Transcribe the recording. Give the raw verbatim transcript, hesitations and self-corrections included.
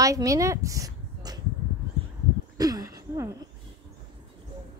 Five minutes.